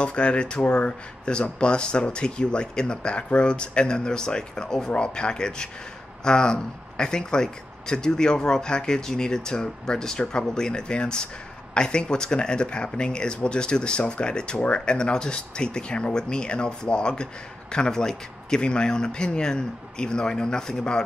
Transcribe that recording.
Self-guided tour, there's a bus that'll take you like in the back roads, and then there's like an overall package. I think like to do the overall package, you needed to register probably in advance. I think what's going to end up happening is we'll just do the self-guided tour, and then I'll just take the camera with me and I'll vlog, kind of like giving my own opinion, even though I know nothing about